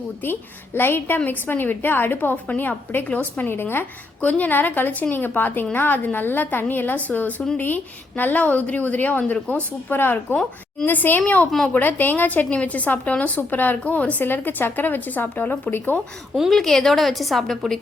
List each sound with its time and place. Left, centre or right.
0.2 s a woman's voice: left
3.5 s a woman's voice: left
4.2 s a woman's voice: left
9.9 s a woman's voice: left
16.5 s a woman's voice: centre